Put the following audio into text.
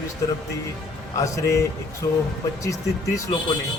તરફથી આશરે 125થી 30 લોકોને.